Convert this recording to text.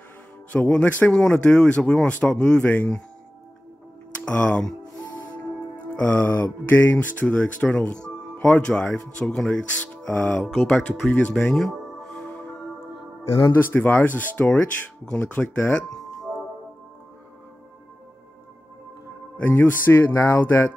So next thing we want to do is we want to start moving games to the external hard drive. So we're going to go back to previous menu. And on this device is storage. We're going to click that. And you'll see it now that